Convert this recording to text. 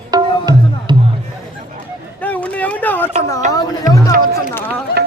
டேய், உன்னை எவன்டா வர சொன்னா? உன்னை எவன்டா வர சொன்னா?